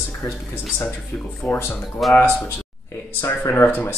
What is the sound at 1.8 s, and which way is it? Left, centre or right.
Speech, centre.